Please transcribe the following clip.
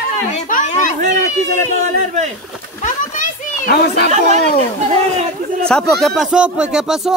Mujeres, aquí se le puede valer, ve. ¡Vamos, Messi! ¡Vamos, Sapo! Sapo, ¿qué pasó? Pues, ¿qué pasó?